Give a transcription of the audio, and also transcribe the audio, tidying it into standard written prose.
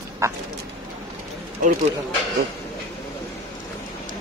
और ऊपर उठा।